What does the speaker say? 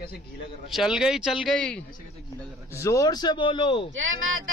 चल गई चल गई, जोर से बोलो। जय माता।